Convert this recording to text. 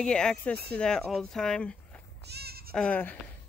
I get access to that all the time.